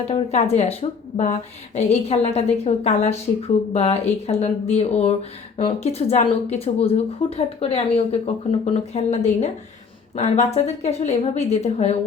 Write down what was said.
ওর কাজে আসুক, বা এই খেলনাটা দেখে ও কালার শিখুক, বা এই খেলনা দিয়ে ও কিছু জানুক, কিছু বুঝুক। হুটহাট করে আমি ওকে কখনো কোনো খেলনা দিই না। আর বাচ্চাদেরকে আসলে এভাবেই দিতে হয়।